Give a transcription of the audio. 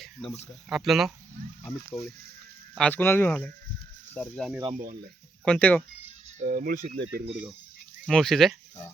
नमस्कार. आपलं नाव? अमित पवळे. आज कोणाला घेऊन आलाय? सर्जा आणि रामभाऊ आणलाय. कोणते गाव? मुळशीतले, पिरंगुटगाव. मुळशीच आहे. हा.